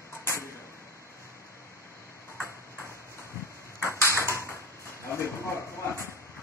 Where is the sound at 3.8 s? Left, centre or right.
Left.